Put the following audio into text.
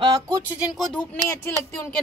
कुछ जिनको धूप नहीं अच्छी लगती उनके।